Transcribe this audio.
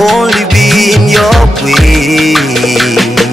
Only be in your way.